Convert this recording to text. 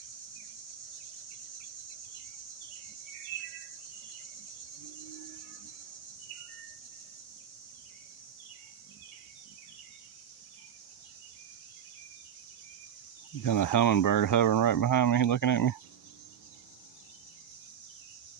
Got a hummingbird hovering right behind me, looking at me.